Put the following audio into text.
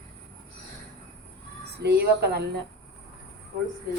സ്ലീവൊക്കെ നല്ല full sleeve.